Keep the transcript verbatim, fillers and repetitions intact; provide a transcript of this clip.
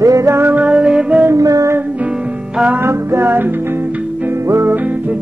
Said I'm a living man, I've got work to